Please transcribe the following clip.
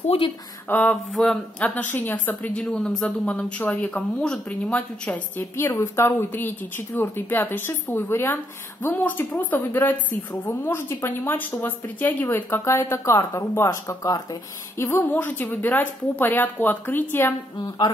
В отношениях с определенным задуманным человеком, может принимать участие. Первый, второй, третий, четвертый, пятый, шестой вариант. Вы можете просто выбирать цифру. Вы можете понимать, что вас притягивает какая-то карта, рубашка карты. И вы можете выбирать по порядку открытия.